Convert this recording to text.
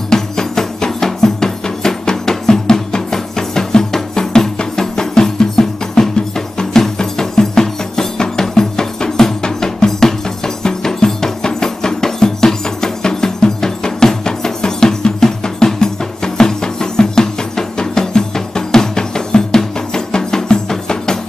(no speech)